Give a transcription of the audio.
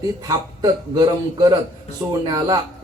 ती थापटत गरम करत सोन्याला.